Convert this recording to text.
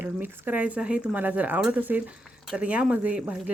Mix करायचं आहे. तुम्हाला जर आवडत असेल तर यामध्ये भाजले.